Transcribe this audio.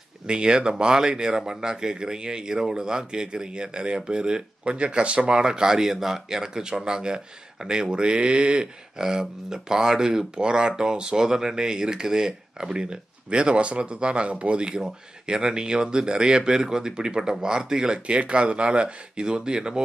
நீங்கள் இந்த மாலை நேரம் மன்னா கேட்குறீங்க, இரவுல தான் கேட்குறீங்க. நிறைய பேர் கொஞ்சம் கஷ்டமான காரியம்தான் எனக்கு சொன்னாங்க, அண்ணே ஒரே பாடு போராட்டம் சோதனைனே இருக்குதே அப்படின்னு. வேத வசனத்தை தான் நாங்கள் போதிக்கிறோம். ஏன்னா நீங்கள் வந்து நிறைய பேருக்கு வந்து இப்படிப்பட்ட வார்த்தைகளை கேட்காதனால இது வந்து என்னமோ.